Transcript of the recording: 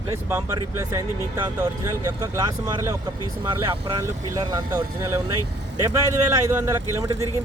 Plus bumper replace అయింది. మిగతా అంతా ఒరిజినల్. ఒక్క గ్లాస్ మారలే, ఒక్క పీస్ మారలే. అప్రాన్లు, పిల్లర్లు అంతా ఒరిజినల్ ఉన్నాయి. 75,500 కిలోమీటర్ తిరిగింది.